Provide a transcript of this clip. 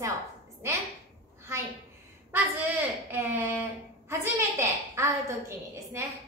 ですね。はい。まず、初めて会う時にですね。